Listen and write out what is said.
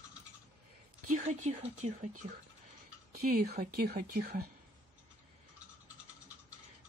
Тихо, тихо, тихо, тихо. Тихо, тихо, тихо.